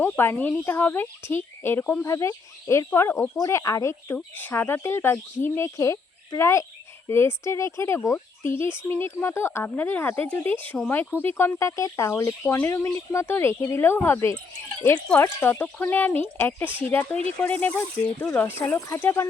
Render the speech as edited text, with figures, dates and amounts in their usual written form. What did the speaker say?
বানিয়ে নিতে হবে ঠিক এরকমভাবে। এরপর ওপরে আরেকটু সাদা তেল বা ঘি মেখে প্রায় রেস্টে রেখে দেব 30 মিনিট মতো। আপনাদের হাতে যদি সময় খুবই কম থাকে তাহলে 15 মিনিট মতো রেখে দিলেও হবে। এরপর ততক্ষণে আমি একটা শিরা তৈরি করে নেব, যেহেতু রসালো খাজা।